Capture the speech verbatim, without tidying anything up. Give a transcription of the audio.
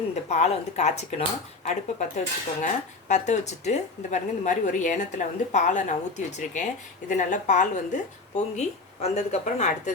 இந்த பாலை வந்து காய்ச்சிக்கணும். அடுப்பை பற்ற வச்சுக்கோங்க. பற்ற வச்சுட்டு இந்த பாருங்கள், இந்த மாதிரி ஒரு ஏனத்தில் வந்து பாலை நான் ஊற்றி வச்சுருக்கேன். இது நல்லா பால் வந்து பொங்கி வந்ததுக்கப்புறம் நான் அடுத்தது.